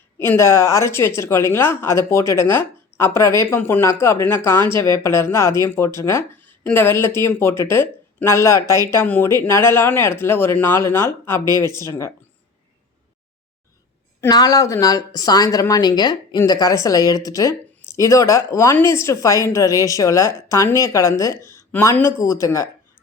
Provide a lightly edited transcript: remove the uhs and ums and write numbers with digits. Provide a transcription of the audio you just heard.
இந்த அரைச்சி வச்சுருக்கோம் இல்லைங்களா, அதை போட்டுடுங்க. அப்புறம் வேப்பம் புண்ணாக்கு அப்படின்னா காஞ்ச வேப்பிலை இருந்தால் அதையும் போட்டுருங்க. இந்த வெல்லத்தையும் போட்டுட்டு நல்லா டைட்டாக மூடி நிழலான இடத்துல ஒரு 4 நாள் அப்படியே வச்சுருங்க. நாலாவது நாள் சாயந்தரமாக நீங்கள் இந்த கரைசலை எடுத்துகிட்டு இதோட 1:5ன்ற ரேஷியோவில் தண்ணியை கலந்து மண்ணுக்கு ஊற்றுங்க.